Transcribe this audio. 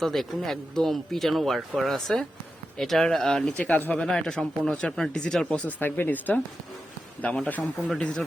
দেখুন, একদম পিটানো ওয়ার্ক করা আছে। এটার নিচে কাজ হবে না, এটা সম্পূর্ণ হচ্ছে আপনার ডিজিটাল প্রসেস থাকবে। নিচটা দামানটা সম্পূর্ণ ডিজিটাল।